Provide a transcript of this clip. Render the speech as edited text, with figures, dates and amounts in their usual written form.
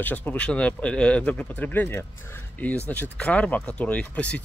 Сейчас повышенное энергопотребление, и, значит, карма, которая их посетила.